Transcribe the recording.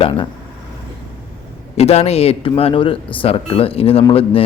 ഇതാണ് ഏറ്റുമാനൂർ സർക്കിള്. ഇനി നമ്മൾ